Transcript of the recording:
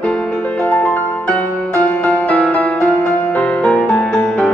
(no speech)